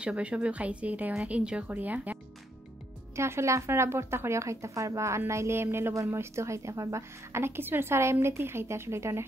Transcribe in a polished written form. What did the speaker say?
সবে সবেও খাইছি, এটাই অনেক এনজয় করিয়া। এটা আসলে আপনারা ভর্তা করিয়াও খাইতে পারবা, আর নাইলে এমনি লবণ মরিচ দিয়েও খাইতে পারবা, আর না কিছু ছাড়া এমনিতেই খাইতে আসলে এটা অনেক।